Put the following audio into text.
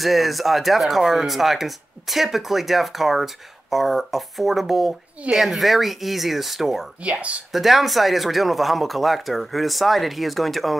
Is dev cards, typically dev cards are affordable and very easy to store. Yes. The downside is we're dealing with a humble collector who decided he is going to own